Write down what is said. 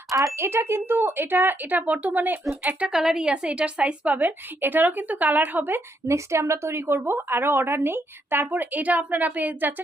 আর এটা কিন্তু এটা এটা বর্তমানে একটা কালারই আছে, এটার সাইজ পাবেন, এটারও কিন্তু কালার হবে। নেক্সটে আমরা তৈরি করব, আরও অর্ডার নেই। তারপর এটা আপনারা পেয়ে যাচ্ছেন।